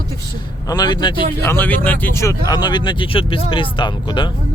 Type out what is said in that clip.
От і все. Оно, видно, до туалета, до течет, оно, видно, течет без перестанку, да? Воно.